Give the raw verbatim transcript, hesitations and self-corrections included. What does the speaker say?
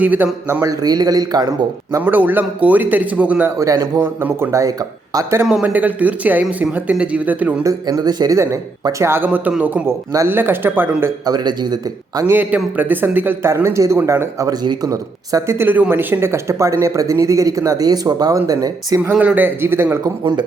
ജീവിതം നമ്മൾ റീലുകളിൽ കാണുമ്പോൾ നമ്മുടെ ഉള്ളം കോരിത്തരിച്ചു പോകുന്ന ഒരു അനുഭവം നമുക്കുണ്ടായേക്കാം. അത്തരം മൊമെന്റുകൾ തീർച്ചയായും സിംഹത്തിന്റെ ജീവിതത്തിലുണ്ട് എന്നത് ശരി തന്നെ. പക്ഷേ ആകെ മൊത്തം നോക്കുമ്പോൾ നല്ല കഷ്ടപ്പാടുണ്ട് അവരുടെ ജീവിതത്തിൽ. അങ്ങേയറ്റം പ്രതിസന്ധികൾ തരണം ചെയ്തുകൊണ്ടാണ് അവർ ജീവിക്കുന്നത്. സത്യത്തിലൊരു മനുഷ്യന്റെ കഷ്ടപ്പാടിനെ പ്രതിനിധീകരിക്കുന്ന അതേ സ്വഭാവം തന്നെ സിംഹങ്ങളുടെ ജീവിതങ്ങൾക്കും ഉണ്ട്.